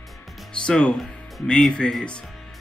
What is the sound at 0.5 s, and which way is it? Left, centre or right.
A man's voice, centre.